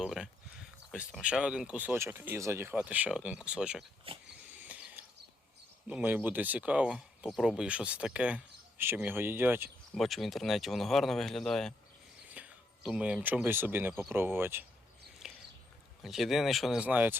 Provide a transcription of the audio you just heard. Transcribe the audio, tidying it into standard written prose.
Добре. Ось там ще один кусочок і ззаді хати ще один кусочок. Думаю, буде цікаво. Попробую, що це таке, з чим його їдять. Бачу, в інтернеті воно гарно виглядає. Думаю, чому би й собі не попробувати. Єдине, що не знаю, це